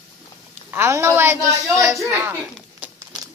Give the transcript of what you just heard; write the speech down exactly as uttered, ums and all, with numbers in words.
I don't know why this says hot.